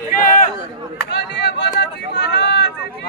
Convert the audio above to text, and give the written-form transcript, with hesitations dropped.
बोलिए बालाजी महाराज।